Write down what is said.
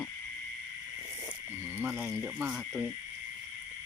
แมลงเยอะมากครับตัวนี้